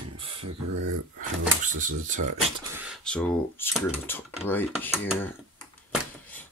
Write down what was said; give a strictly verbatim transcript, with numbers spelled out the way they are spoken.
Figure out how else this is attached. So screw the top right here.